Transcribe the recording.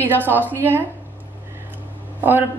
Pizza sauce लिया है और।